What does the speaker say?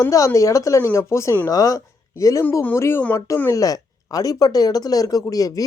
வந்து அந்த இடத்துல நீங்கள் பூசுனீங்கன்னா எலும்பு முறிவு மட்டும் இல்லை, அடிப்பட்ட இடத்துல இருக்கக்கூடிய.